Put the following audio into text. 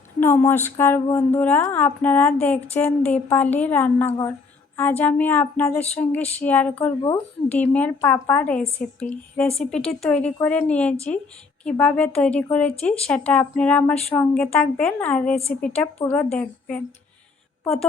নমস্কার বন্ধুরা, আপনারা দেখছেন দীপালি রান্নাঘর। আজ আমি আপনাদের সঙ্গে শেয়ার করব ডিমের পাপা রেসিপি। রেসিপিটি তৈরি করে নিয়েছি, কিভাবে তৈরি করেছি সেটা আপনারা আমার সঙ্গে থাকবেন আর রেসিপিটা পুরো দেখবেন। প্রথম।